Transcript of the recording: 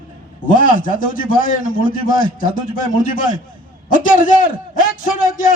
વાહ, જાદવજીભાઈ અને મૂળજીભાઈ, જાદવજીભાઈ, મૂળજીભાઈ, 11,111.